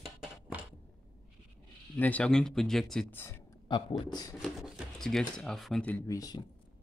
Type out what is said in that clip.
Next, we are going to project it upwards to get our front elevation.